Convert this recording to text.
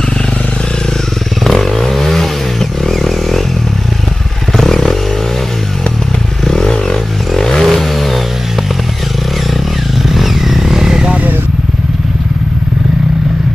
डाबहरू।